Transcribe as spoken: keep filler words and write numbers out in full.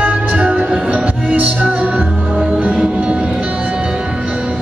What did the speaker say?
To a place I know.